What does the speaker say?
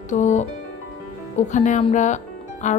তো ওখানে আমরা আরও।